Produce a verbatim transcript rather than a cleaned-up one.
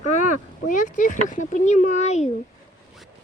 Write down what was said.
А, бо я в цифрах не понимаю.